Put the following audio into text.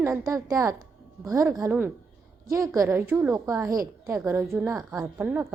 नंतर त्यात भर घालून जे गरजू लोक आहेत त्या गरजूंना अर्पण.